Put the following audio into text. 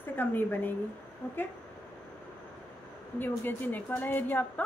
से कम नहीं बनेगी। ओके, ये हो गया जी नेक वाला एरिया आपका।